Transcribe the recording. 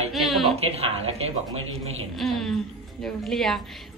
เกสก็บอกเกสหาแล้วเกสบอกไม่ได้ไม่เห็น ดูเลีย